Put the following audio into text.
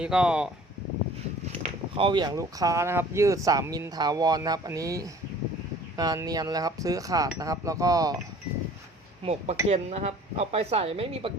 นี่ก็ ข้อเหวี่ยงลูกค้านะครับ ยืด3มิลถาวรนะครับ อันนี้ งานเนียนเลยครับ ซื้อขาดนะครับ แล้วก็ หมกประเก็นนะครับ เอาไปใส่ไม่มีประ